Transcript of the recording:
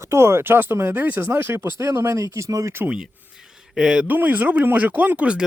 Хто часто мене дивиться, знає, що і постійно у мене якісь нові чуні. Думаю, зроблю, може, конкурс для.